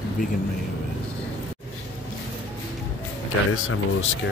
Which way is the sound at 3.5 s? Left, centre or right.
Left.